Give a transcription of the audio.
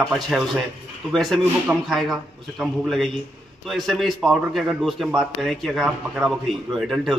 अपच है उसे, तो वैसे में वो कम खाएगा, उसे कम भूख लगेगी। तो ऐसे में इस पाउडर के अगर डोज की हम बात करें कि अगर आप बकरा बकरी जो एडल्ट है।